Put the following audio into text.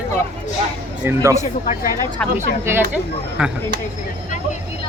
End of 30-এ ঢোকার জায়গায় 26-এ ঢুকে গেছে। ট্রেনটা এসে গেছে।